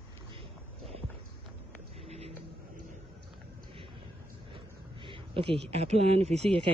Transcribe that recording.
Okay, I plan if we see a.